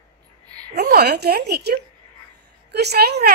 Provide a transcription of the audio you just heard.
Đúng rồi, chán thiệt chứ. Cứ sáng ra.